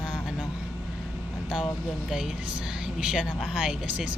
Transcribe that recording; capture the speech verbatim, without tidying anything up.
Ano, ang tawag doon, guys, hindi siya naka-high kasi.